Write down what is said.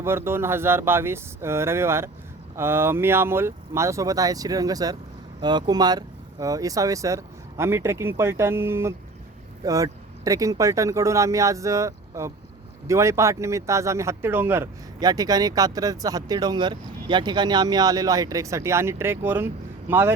October 2022, रविवार. मी अमोल, माझ्यासोबत आहेत श्रीरंग सर, कुमार, इसावे सर. आम्ही ट्रेकिंग पलटणकडून आम्ही आज दिवाळी पहाटनिमित्त आज आम्ही हत्ती डोंगर या ठिकाणी, कात्रजचा हत्ती डोंगर या ठिकाणी आम्ही आलेलो आहे ट्रेकसाठी आणि ट्रेकवरून माघारी.